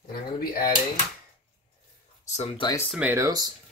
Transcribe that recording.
And I'm going to be adding some diced tomatoes.